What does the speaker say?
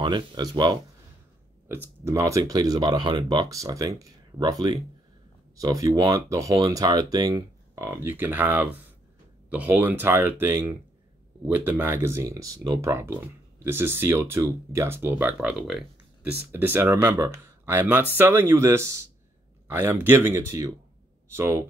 On it as well. The mounting plate is about $100, I think, roughly. So if you want the whole entire thing, you can have the whole entire thing with the magazines, no problem. This is CO2 gas blowback, by the way. This, and remember, I am not selling you this. I am giving it to you. So